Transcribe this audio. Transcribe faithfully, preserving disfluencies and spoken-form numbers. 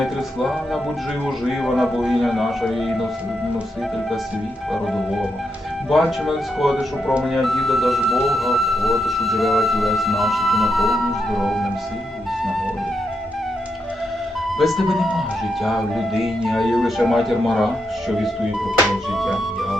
Триславна, будь живо живана богиня наша і носителька світла родового. Бачимо, як сходиш у променя діда Дажбога, входиш у джерела тілес наших і наповнюєш здоров'ям, силою і снагою. Без тебе нема життя в людині, а є лише матір Мара, що вістує про кінець життя.